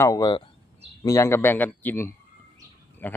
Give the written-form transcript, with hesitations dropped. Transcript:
าก็ มีหยังก็แบ่งกันกิน นะคร